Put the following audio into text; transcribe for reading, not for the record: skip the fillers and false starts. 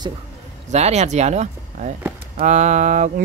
Giá thì hạt rẻ nữa. Đấy.